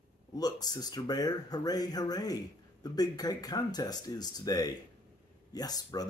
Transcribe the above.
Look, Sister Bear, hooray, hooray! The big kite contest is today. Yes, brother.